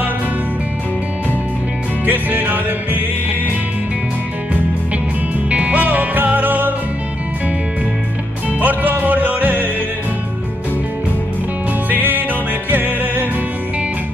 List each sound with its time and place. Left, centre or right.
2.0 s music: right
5.5 s music: right
8.5 s music: right
11.9 s music: right